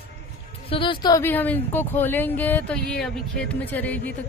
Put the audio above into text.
तो दोस्तों अभी हम इनको खोलेंगे तो ये अभी खेत में चरेगी। तो।